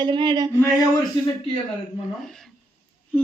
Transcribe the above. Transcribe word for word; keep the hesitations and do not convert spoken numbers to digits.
Madam. नाही, या वर्षी नक्की येणार आहेत म्हणा.